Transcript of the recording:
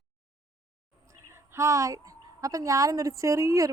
hi, അപ്പം ഞാനിന്നൊരു ചെറിയൊരു